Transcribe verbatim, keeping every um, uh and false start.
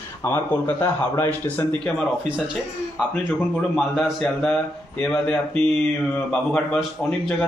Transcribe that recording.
আমার কলকাতা হাওড়া স্টেশন থেকে আমার অফিস আছে। আপনি যখন বলবেন মালদা, শিয়ালদা, এ বাদে আপনি বাবুঘাট বাস অনেক জায়গা।